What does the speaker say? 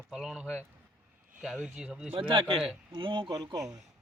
ફલાણું હોય કે આવી ચીજ બધી કરે. બધા કે હું શું કરું કહો હવે.